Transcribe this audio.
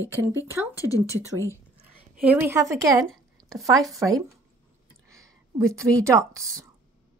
It can be counted into three. Here we have again the 5 frame with 3 dots.